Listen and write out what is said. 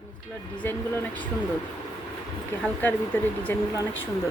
ডিজাইনগুলো অনেক সুন্দর, হালকার ভিতরে ডিজাইনগুলো অনেক সুন্দর।